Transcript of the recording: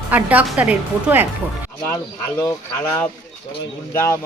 আর ডাক্তারের ভোটও এক ভোট। আমার ভালো খারাপ গুন্ডা।